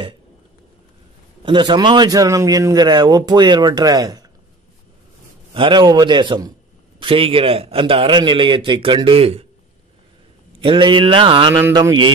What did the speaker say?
அந்த சமவசரணம் என்கிற ஒப்புயர்வற்ற அற உபதேசம் செய்கிற அந்த அறநிலையத்தைக் கண்டு எல்லையில்லா ஆனந்தம்.